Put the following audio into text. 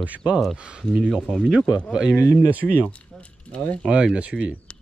Je sais pas, milieu, enfin au milieu quoi. Il me l'a suivi. Hein. Ah ouais? Ouais, il me l'a suivi.